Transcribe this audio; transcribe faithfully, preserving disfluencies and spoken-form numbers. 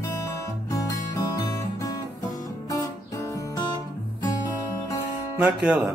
Naquela